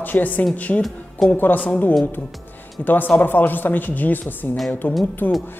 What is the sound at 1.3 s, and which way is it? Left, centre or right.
A woman's voice, left.